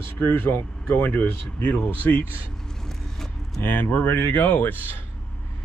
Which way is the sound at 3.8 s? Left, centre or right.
Left.